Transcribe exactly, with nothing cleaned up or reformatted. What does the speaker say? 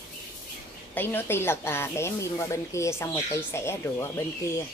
Tí nữa Ti lật à, bé Min qua bên kia xong rồi Ti sẽ rửa bên kia.